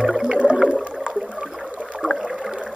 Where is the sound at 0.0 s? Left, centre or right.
Centre.